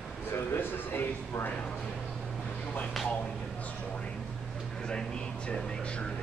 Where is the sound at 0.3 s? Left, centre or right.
Left.